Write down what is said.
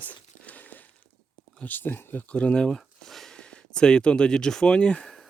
Бачите, яка коренева. Це є Тонда Діджифоні.